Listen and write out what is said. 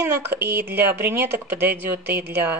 И для брюнеток подойдет, и для